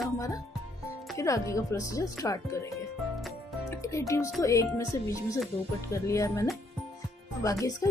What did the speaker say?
हमारा। फिर आगे का प्रोसीजर स्टार्ट करेंगे। लेट्यूस को एक में से बीच में से दो कट कर लिया है मैंने। अब आगे इसका।